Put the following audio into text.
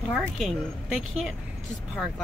Parking. They can't just park.